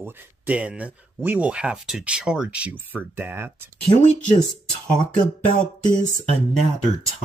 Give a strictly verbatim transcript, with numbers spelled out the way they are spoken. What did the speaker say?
Then we will have to charge you for that. Can we just talk about this another time?